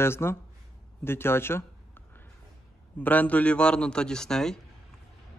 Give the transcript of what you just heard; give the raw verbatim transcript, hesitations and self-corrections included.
Білизна дитяча. Бренду Ліварно та Дісней.